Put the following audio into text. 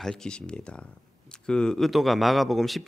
밝히십니다. 그 의도가 마가복음